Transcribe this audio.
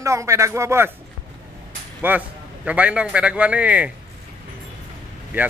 Dong peda gua, bos. Bos, cobain dong peda gua nih. Biasa.